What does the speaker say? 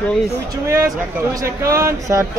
24, 24, 24, 51. 60.